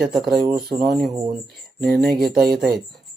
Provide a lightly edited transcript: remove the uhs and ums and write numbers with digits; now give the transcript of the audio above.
तक्रारीवर सुनावणी होऊन निर्णय घेता येत आहेत.